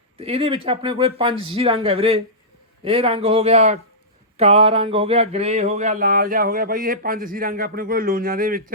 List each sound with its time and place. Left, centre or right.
0.2 s speech: centre